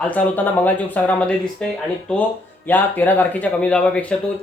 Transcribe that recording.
हालचाल होताना बंगालच्या उपसागरामध्ये दिसते आणि तो या 13 तारखेच्या कमी दाबापेक्षा तो.